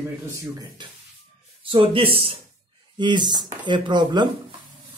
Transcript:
Meters you get. So this is a problem.